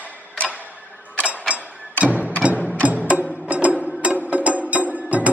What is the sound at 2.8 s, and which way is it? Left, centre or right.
Music, right.